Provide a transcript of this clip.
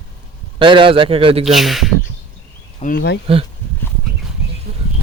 এই রাজ, একা একা ওইদিক যাও না। আমিন ভাই।